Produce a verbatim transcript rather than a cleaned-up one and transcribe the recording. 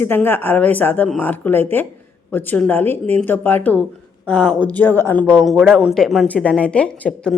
ఖచ్చితంగా అరవై శాతం మార్కులు అయితే వచ్చి ఉండాలి. దీంతోపాటు ఉద్యోగ అనుభవం కూడా ఉంటే మంచిదని అయితే చెప్తున్నారు.